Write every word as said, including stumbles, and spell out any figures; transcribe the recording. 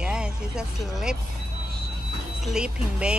Yes, he's asleep. Sleeping baby.